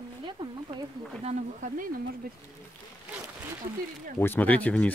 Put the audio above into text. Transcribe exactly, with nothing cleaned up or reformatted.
Летом мы поехали туда на выходные, но, может быть... Ой, смотрите вниз.